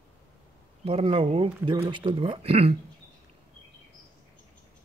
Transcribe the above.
Барнаул 92.